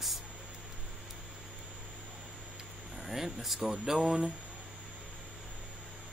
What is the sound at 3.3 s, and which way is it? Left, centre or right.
Speech, centre.